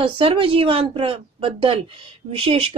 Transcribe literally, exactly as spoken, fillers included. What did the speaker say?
सर्व जीवांबद्दल विशेष.